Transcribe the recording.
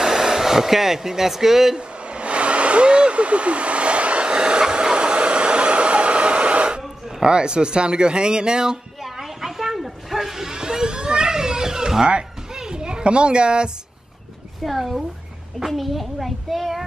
Okay, I think that's good. All right, so it's time to go hang it now? Yeah, I found the perfect place for it. All right. Come on, guys. So, it's going to be hanging right there.